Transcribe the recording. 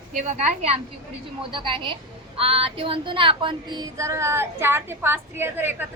हे बघा, हे आमची उकडीची मोदक आहे. ते म्हणतो ना आपण की जर 4 ते 5 स्त्रिया जर एकत्र.